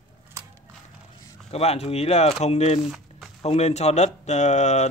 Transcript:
Các bạn chú ý là không nên cho đất.